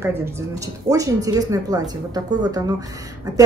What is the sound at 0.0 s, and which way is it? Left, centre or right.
A woman's voice, centre.